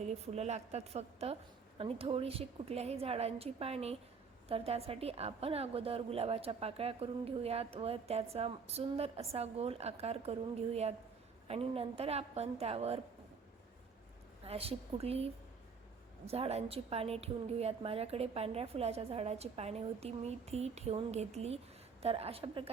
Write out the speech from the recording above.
फुलं लागतात फक्त आणि थोडीशी कुठल्याही झाडांची पाने. तर त्यासाठी आपण अगोदर गुलाबाच्या पाकळ्या करून घेऊयात व त्याचा सुंदर असा गोल आकार करून घेऊयात आणि नंतर आपण त्यावर अशी कुठलीही झाडांची पाने ठेवून घेऊयात. माझ्याकडे पांढऱ्या फुलाच्या झाडाची पाने होती, मी ती ठेवून घेतली. तर अशा प्रकारे.